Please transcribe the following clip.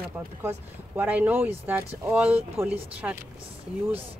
About, because what I know is that all police trucks use